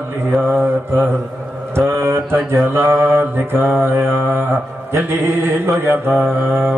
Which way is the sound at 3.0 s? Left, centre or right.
Right.